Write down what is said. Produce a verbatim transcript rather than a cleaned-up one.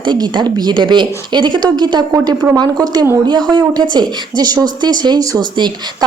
গীতার বিয়ে দেবে। এদিকে তো গীতা কোর্টে প্রমাণ করতে মরিয়া হয়ে উঠেছে যে স্বস্তি সেই স্বস্তিক।